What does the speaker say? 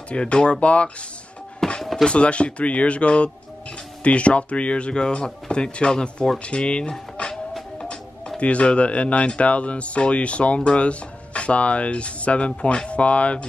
Diadora box. This was actually 3 years ago. These dropped 3 years ago, I think 2014. These are the N9000 Sol y Sombras, size 7.5.